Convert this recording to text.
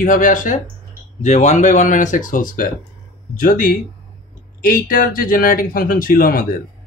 কিভাবে আসে যে 1 by 1 minus x whole square। যদি এইটার যে জেনারেটিং ফাংশন ছিল আমাদের।